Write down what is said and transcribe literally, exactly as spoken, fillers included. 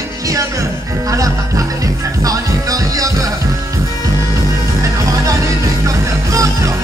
Cable. And at the time, him say, son, him no able. And no matter the thing, just say,